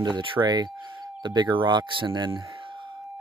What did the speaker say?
Into the tray, the bigger rocks, and then